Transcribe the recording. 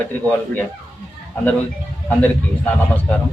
పత్రిక వాళ్ళకి అందరికీ నా నమస్కారం.